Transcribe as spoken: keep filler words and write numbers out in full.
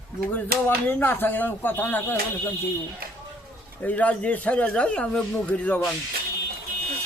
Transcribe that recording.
মুখের জবান যদি না থাকে, আমি কথা না কয়ে কেন? এই রাজ্যে ছেড়ে যাই আমি মুখের জবান।